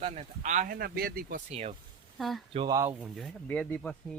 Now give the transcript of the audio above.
તને તો આ હે ને 2 દી પછી આવ. હા. જોવા આવવું જોઈએ 2 દી પછી.